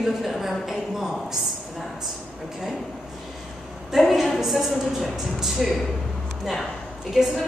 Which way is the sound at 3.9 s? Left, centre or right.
Centre.